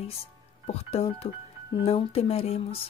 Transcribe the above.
Portanto, não temeremos.